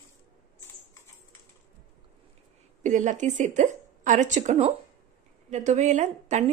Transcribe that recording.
இது எல்லாத்தையும் சேர்த்து அரைச்சிக்கணும். இந்த துவையலை தண்ணி